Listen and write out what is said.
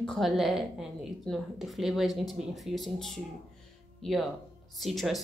Color, and you know the flavor is going to be infused into your citrus.